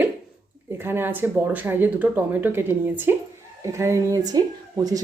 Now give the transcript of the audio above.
এখানে আছে বড় সাইজের দুটো টমেটো কেটে নিয়েছি। এখানে নিয়েছি 25।